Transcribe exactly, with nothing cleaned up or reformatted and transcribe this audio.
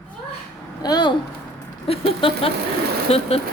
Oh.